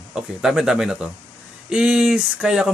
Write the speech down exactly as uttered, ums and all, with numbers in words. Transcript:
Okay, dami-dami na to. Is kaya ko.